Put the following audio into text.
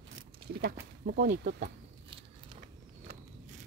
ちびた、向こうに行っとった。